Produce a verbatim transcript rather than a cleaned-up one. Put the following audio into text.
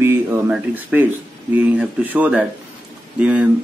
Be a metric space, we have to show that the.